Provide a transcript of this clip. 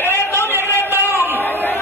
ఎగరేద్దాం, ఎగరేద్దాం.